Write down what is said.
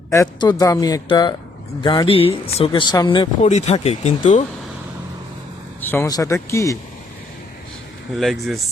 এত দামি একটা গাড়ি চোখের সামনে পড়ি থাকে, কিন্তু সমস্যাটা কি? লেক্সাস।